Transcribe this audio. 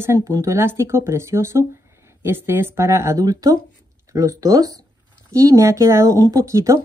En punto elástico, precioso. Este es para adulto, los dos. Y me ha quedado un poquito.